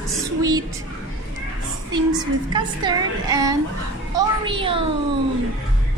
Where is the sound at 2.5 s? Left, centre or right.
Centre.